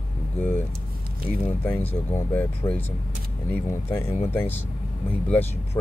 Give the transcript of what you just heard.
You're good. Even when things are going bad, praise him. And even when he bless you,